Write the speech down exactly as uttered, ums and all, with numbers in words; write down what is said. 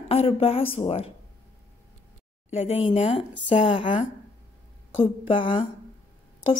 أربع صور. لدينا ساعة، قبعة.